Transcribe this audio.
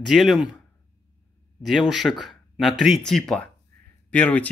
Делим девушек на три типа. Первый тип.